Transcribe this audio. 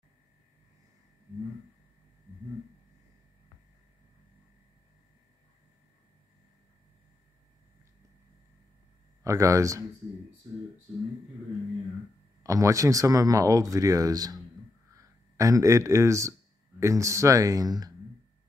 Hi guys, I'm watching some of my old videos and it is insane.